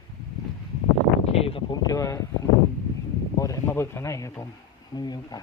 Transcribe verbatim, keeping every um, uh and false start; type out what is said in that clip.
โอเคครับผมแต่ว่า บ่ได้มาเบิ่งข้างในครับผมไม่มีโอกาส